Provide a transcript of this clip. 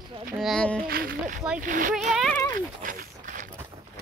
And then What bins look like in Britain.